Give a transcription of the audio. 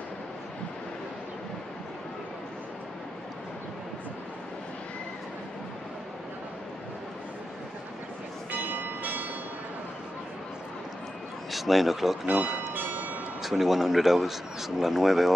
It's 9 o'clock now, 2100 hours, son las 9.